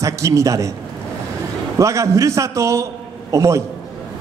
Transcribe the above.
咲き乱れ、我がふるさとを思い。